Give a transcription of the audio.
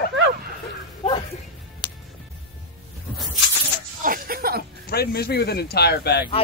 Brayden missed me with an entire bag, dude.